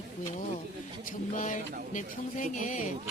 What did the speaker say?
고요. 정말 내 평생에.